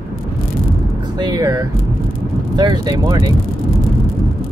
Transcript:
Clear Thursday morning.